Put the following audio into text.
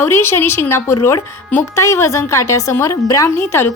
Gauri Shani Shingnapur road, Muktai वजन काट्यासमोर, ब्राह्मणी, तालुका.